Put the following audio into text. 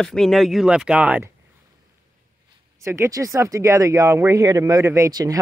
Left me? No, you left God. So get yourself together, y'all, and we're here to motivate you and help.